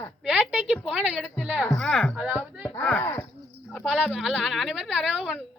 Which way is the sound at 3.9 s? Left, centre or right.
Centre.